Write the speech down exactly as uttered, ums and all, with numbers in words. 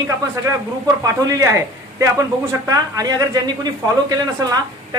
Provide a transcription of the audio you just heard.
आपण सगळ्या ग्रुपवर पाठवलेली आहे, ते आपण बघू शकता. आणि अगर ज्यांनी कोणी फॉलो केले नसेल ना.